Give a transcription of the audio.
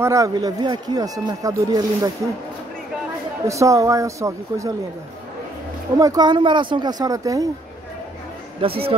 Maravilha, vi aqui, ó, essa mercadoria linda aqui. Pessoal, olha só que coisa linda. Ô mãe, qual a numeração que a senhora tem? Dessas